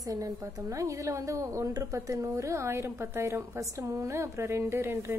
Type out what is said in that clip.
என்னன்னு பார்த்தோம்னா இதில் வந்து 1 10 100 1000 10,000, ஃபர்ஸ்ட் 3 அப்புறம் 2 2.